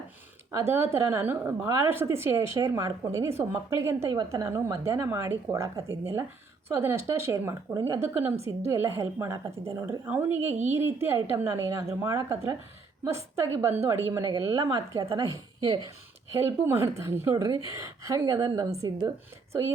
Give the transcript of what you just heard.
ಅದೇ ಥರ ನಾನು ಭಾಳಷ್ಟು ಸತಿ ಶೇರ್ ಮಾಡ್ಕೊಂಡೀನಿ. ಸೊ ಮಕ್ಕಳಿಗೆ ಅಂತ ಇವತ್ತು ನಾನು ಮಧ್ಯಾಹ್ನ ಮಾಡಿ ಕೊಡಾಕತ್ತಿದ್ನೆಲ್ಲ, ಸೊ ಅದನ್ನಷ್ಟೇ ಶೇರ್ ಮಾಡ್ಕೊಂಡೀನಿ. ಅದಕ್ಕೆ ನಮ್ಮ ಸಿದ್ದು ಎಲ್ಲ ಹೆಲ್ಪ್ ಮಾಡಾಕತ್ತಿದ್ದೆ ನೋಡಿರಿ. ಅವನಿಗೆ ಈ ರೀತಿ ಐಟಮ್ ನಾನು ಏನಾದರೂ ಮಾಡಾಕತ್ರ ಮಸ್ತಾಗಿ ಬಂದು ಅಡುಗೆ ಮನೆಗೆಲ್ಲ ಮಾತು ಕೇಳ್ತಾನೆ, ಹೆಲ್ಪು ಮಾಡ್ತಾನೆ ನೋಡಿರಿ. ಹಂಗೆ ಅದ ನಮ್ಮ ಸಿದ್ದು. ಸೊ ಈ.